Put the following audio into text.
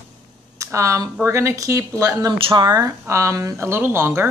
We're gonna keep letting them char a little longer.